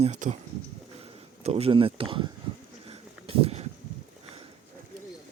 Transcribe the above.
То вже не то.